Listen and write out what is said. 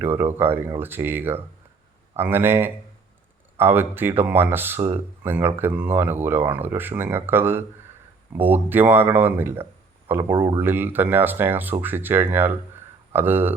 ഓരോ കാര്യങ്ങൾ ചെയ്യുക. അങ്ങനെ ആ വ്യക്തിയുടെ മനസ്സ് നിങ്ങൾക്കെന്നും അനുകൂലമാണ്. ഒരു പക്ഷെ നിങ്ങൾക്കത് ബോധ്യമാകണമെന്നില്ല. പലപ്പോഴും ഉള്ളിൽ തന്നെ ആ സ്നേഹം സൂക്ഷിച്ചു കഴിഞ്ഞാൽ അത്.